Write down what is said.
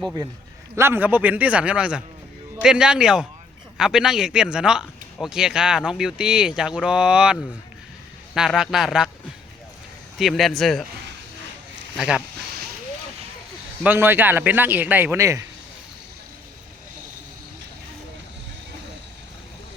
บ่เป็น ลำก็บ่เป็นที่สั่นกันว่าซั่น เต้นอย่างเดียว เอาเป็นนางเอกเต้นซะเนาะโอเคค่ะ น้องบิวตี้จากอุดร น่ารักน่ารัก ทีมแดนเซอร์ นะครับ เบิ่งหน่วยการแล้วเป็นนางเอกได้พุ่นนี่